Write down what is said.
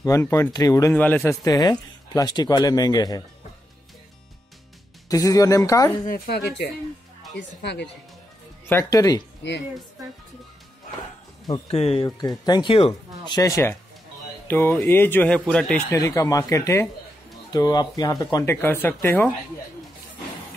1.3। Wooden वाले सस्ते हैं, प्लास्टिक वाले महंगे हैं। This is your name card? Factory. Factory. Okay okay, thank you. शेष है। तो ये जो है पूरा स्टेशनरी का मार्केट है, तो आप यहाँ पे कांटेक्ट कर सकते हो।